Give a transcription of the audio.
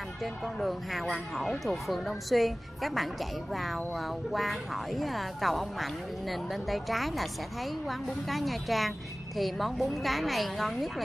Nằm trên con đường Hà Hoàng Hổ thuộc phường Đông Xuyên. Các bạn chạy vào qua khỏi cầu Ông Mạnh, nền bên tay trái là sẽ thấy quán bún cá Nha Trang. Thì món bún cá này ngon nhất là.